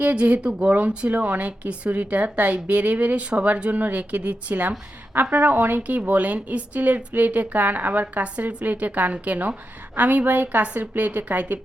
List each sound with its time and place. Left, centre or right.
0.0 s a woman's voice: right